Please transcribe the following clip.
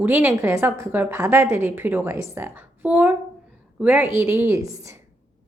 우리는 그래서 그걸 받아들일 필요가 있어요. For where it is.